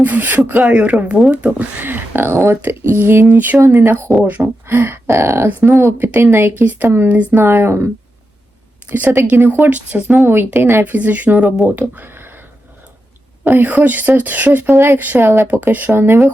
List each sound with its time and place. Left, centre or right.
0.0 s speech: right
2.2 s speech: right
4.2 s speech: right
4.6 s a sound: right
6.1 s speech: right
7.4 s a sound: right
8.9 s speech: right
9.6 s speech: right
10.2 s speech: right
13.4 s speech: right
14.7 s a sound: right
14.9 s speech: right
15.2 s speech: right